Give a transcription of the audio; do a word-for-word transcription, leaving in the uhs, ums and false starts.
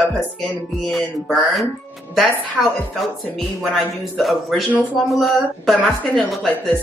Of her skin being burned. That's how it felt to me when I used the original formula, but my skin didn't look like this.